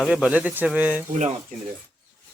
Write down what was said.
భలే తెచ్చావే. పూల వచ్చింది.